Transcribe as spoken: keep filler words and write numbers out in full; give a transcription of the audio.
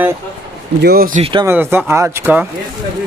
जो सिस्टम है दोस्तों आज का।